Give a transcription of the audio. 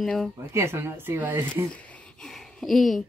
No. ¿Por qué eso no se iba a decir? Y.